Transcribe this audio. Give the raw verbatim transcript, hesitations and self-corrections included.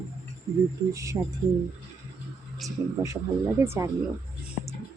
রুটির সাথে চিকেন কষা ভালো লাগে জানিও।